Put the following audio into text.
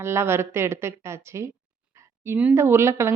நல்லா வறுத்து எடுத்துக்கிட்டாச்சு. இந்த உருளைக்கிழங்கு.